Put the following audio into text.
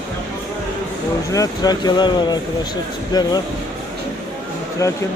Orijinal Trakyalar var arkadaşlar. Tipler var. Trakya'nın.